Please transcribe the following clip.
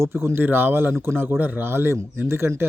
ఓపిక ఉంది రావాలనుకున్నా కూడా రాలేము. ఎందుకంటే.